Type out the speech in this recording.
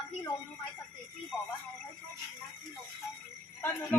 ที่ลงรู้ไหมสติพี่บอกว่าไงเฮ้ยโชคดีนะที่ลงแค่นี้ ตอนหนู